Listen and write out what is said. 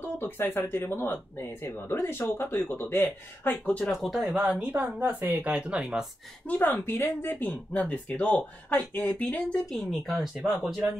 と記載されているものは、成分はどれでしょうかということで、はい、こちら答えは2番が正解となります。2番、ピレンゼピンなんですけど、はい、ピレンゼピンに関しては、こちらに